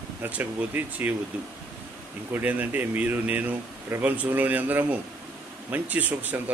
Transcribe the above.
నచ్చకపోతే చేయవద్దు. ఇంకోటి ఏంటంటే మీరు నేను ప్రపంచంలోని అందరము మంచి సుఖ.